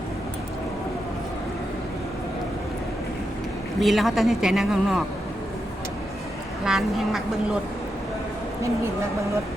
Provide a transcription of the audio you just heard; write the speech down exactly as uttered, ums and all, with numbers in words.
ดีแล้วเขาตัดสินใจนั่งข้างนอก ร้านแห่งมักเบิงรถ แม่นวินมักเบิงรถ